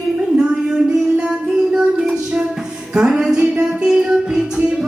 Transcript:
নয়নে লাগিল নেশা, কারা যে ডাকিল পিছে।